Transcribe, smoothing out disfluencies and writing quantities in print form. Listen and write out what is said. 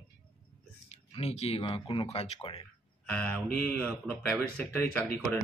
উনি কি কোনো কাজ করেন? হ্যাঁ, উনি কোনো প্রাইভেট সেক্টরেই চাকরি করেন।